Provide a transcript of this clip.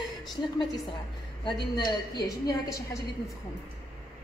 شنيقماتي صغار. غادي كيعجبني هكا شي حاجة اللي تنفخهم.